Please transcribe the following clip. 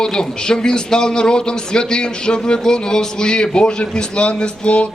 Щоб він став народом святим, щоб виконував своє Боже післанництво.